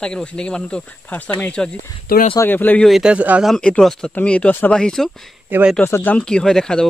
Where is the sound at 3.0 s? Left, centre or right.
Centre.